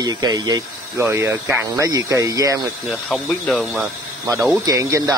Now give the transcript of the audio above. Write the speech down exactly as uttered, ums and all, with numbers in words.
Gì kỳ vậy, rồi cần nó gì kỳ với em, không biết đường mà mà đủ chuyện trên đời.